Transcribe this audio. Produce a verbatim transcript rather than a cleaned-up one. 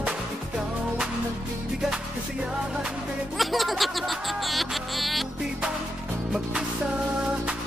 Ikaw ang nagbibigay kasiyahan, kaya kung wala ka, mabuti pang mag-isa.